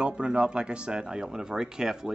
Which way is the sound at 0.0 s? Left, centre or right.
Centre.